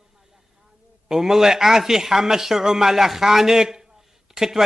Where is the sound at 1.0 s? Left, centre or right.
Centre.